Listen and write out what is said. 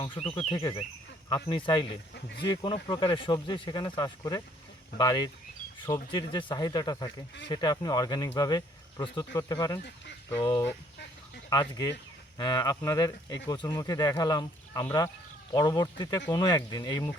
অংশটুকু থেকে যায়, আপনি চাইলে যে কোনো প্রকারের সবজি সেখানে চাষ করে বাড়ির সবজির যে চাহিদাটা থাকে সেটা আপনি অর্গানিকভাবে প্রস্তুত করতে পারেন। তো আজকে আপনাদের এই কচুরমুখী দেখালাম। আমরা পরবর্তীতে কোনো একদিন এই মুখী।